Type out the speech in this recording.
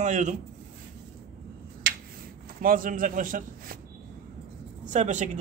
Ayırdım. Malzememiz arkadaşlar serbest şekilde.